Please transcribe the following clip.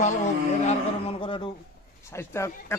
ভালো হোক, এর আর করে মনে করে একটু সাইজটা।